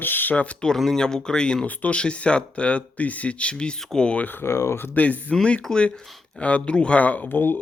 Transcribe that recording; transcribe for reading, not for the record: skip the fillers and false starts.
Перше вторгнення в Україну 160 тисяч військових десь зникли. Друга